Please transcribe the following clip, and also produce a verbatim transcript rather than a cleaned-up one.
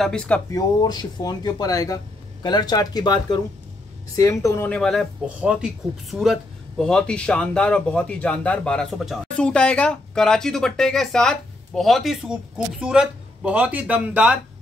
अब इसका pure chiffon के ऊपर आएगा। कलर चार्ट की बात करूं, सेम टोन होने वाला है, बहुत ही खूबसूरत, बहुत ही शानदार और बहुत ही जानदार। बारह सौ पचास सूट आएगा कराची दुपट्टे के साथ, बहुत ही खूबसूरत, बहुत ही दमदार।